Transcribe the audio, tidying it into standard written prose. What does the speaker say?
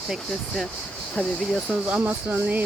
Teknesi. Tabi biliyorsunuz Amasra'nın.